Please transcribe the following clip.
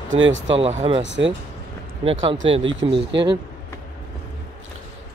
Dnevstallar hammasi. Yine konteynerda yukimiz ekan.